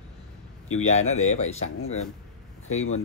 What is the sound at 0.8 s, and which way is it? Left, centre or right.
Speech, left.